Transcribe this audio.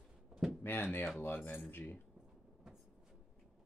Man, they have a lot of energy.